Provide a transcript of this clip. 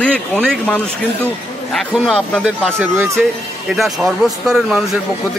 অনেক অনেক মানুষ কিন্তু এখনো আপনাদের পাশে রয়েছে। এটা সর্বস্তরের মানুষের পক্ষ থেকে।